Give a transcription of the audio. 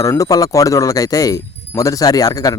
రెండు పళ్ళ కోడి దూడలకైతే మొదటిసారి అరక కట్టడం.